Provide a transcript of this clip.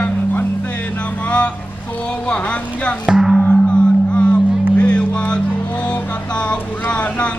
Bhante nāma so vahaṃ yaṃ rājā pubbe vāso katā purāṇaṃ.